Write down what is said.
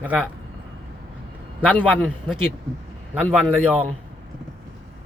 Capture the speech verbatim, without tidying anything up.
แล้วก็ ร้านวันธุรกิจ ร้านวันระยอง